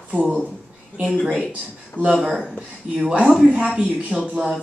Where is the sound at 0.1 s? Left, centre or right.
Right.